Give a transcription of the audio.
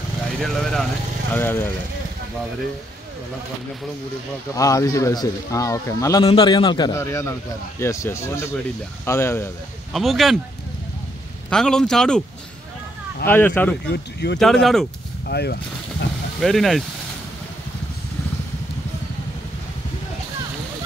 ധൈര്യമുള്ളവരാണ്. അതെ അതെ അതെ. അപ്പോൾ അവര് വെള്ളം കുറഞ്ഞപ്പോഴും കൂടിയപ്പോഴൊക്കെ ആ അത് ശരി, അത് ശരി. ആ ഓക്കെ, നല്ല നീന്തറിയാവുന്ന ആൾക്കാരാണ്. അറിയാവുന്ന ആൾക്കാരാണ്. Yes yes. അതുകൊണ്ട് പേടിയില്ല. അതെ അതെ അതെ. അമ്മൂക്കൻ, താങ്കളൊന്ന് ചാടൂ. ആ യെസ്, ചാടൂ ചാടു ചാടൂ. ആയി. Very nice.